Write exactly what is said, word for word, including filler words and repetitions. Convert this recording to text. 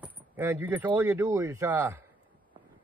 And you just, all you do is uh,